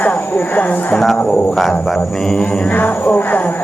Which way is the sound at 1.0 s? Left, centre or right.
Centre.